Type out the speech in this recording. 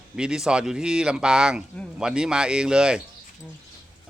มีรีสอร์ทอยู่ที่ลำปาง วันนี้มาเองเลย